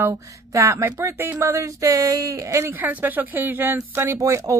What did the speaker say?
That my birthday, Mother's Day, any kind of special occasion, Sunnyboy